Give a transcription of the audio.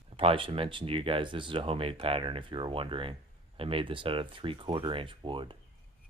I probably should mention to you guys, this is a homemade pattern if you were wondering. I made this out of 3/4 inch wood.